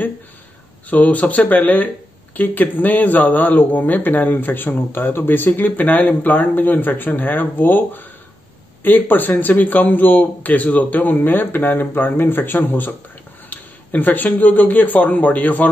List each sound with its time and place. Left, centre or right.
0.8 s speech: left